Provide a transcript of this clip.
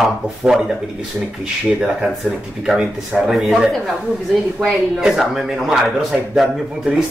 Un po' fuori da quelli che sono i cliché della canzone tipicamente sanremese. Forse aveva proprio bisogno di quello. Esatto, ma meno male, però sai, dal mio punto di vista.